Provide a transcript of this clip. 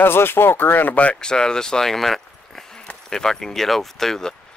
Guys, let's walk around the back side of this thing a minute. If I can get over through the